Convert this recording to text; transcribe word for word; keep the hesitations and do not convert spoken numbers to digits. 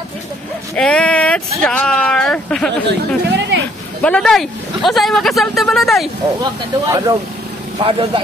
It's Char. Balodoy. O sa imo kasulti, Balodoy? Ano, paano.